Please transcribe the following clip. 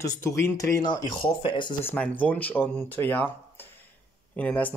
Turin Trainer. Ich hoffe, es ist mein Wunsch und ja, in den nächsten